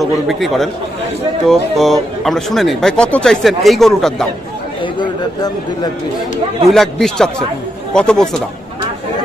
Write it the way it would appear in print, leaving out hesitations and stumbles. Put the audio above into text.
গরু বিক্রি করেন। তো আমরা শুনে নিই ভাই, কত চাইছেন এই গরুটার দাম? এই গরুটার দাম 2 লাখ 20। 2 লাখ 20 চাচ্ছেন। কত বলছে দাম?